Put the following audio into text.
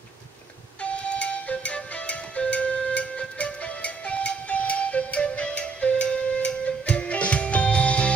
(no speech)